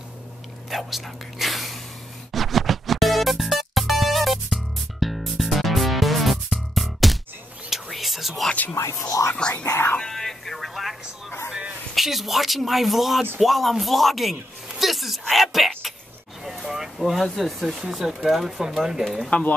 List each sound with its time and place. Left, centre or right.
0.7 s speech: centre
2.3 s music: centre
7.7 s whispering: centre
8.7 s a sound: left
9.6 s music: left
9.9 s a sound: centre
11.9 s a woman's voice: centre
14.7 s a sound: centre
16.4 s speech: centre